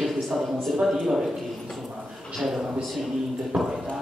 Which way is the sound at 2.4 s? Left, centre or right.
Centre.